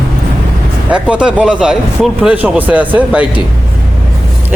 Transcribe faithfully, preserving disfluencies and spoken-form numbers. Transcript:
এক কথায় বলা যায়, ফুল ফ্রেশ অবস্থায় আছে বাইকটি।